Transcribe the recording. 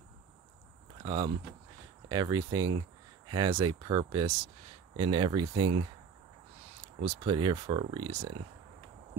Everything has a purpose, and everything was put here for a reason.